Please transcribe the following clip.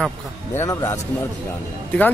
आपका? मेरा नाम राजकुमार धिगान है। धिगान।